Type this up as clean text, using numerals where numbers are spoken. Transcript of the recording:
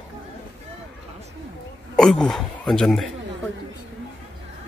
어이구, 앉았네.